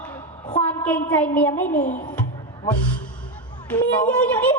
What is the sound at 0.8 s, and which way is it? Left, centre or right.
Speech, centre.